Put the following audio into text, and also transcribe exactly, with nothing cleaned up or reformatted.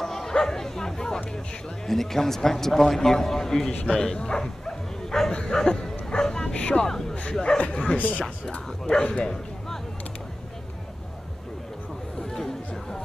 And it comes back to bite you. Use your leg. Shut up, you slag. Shut up. What is that?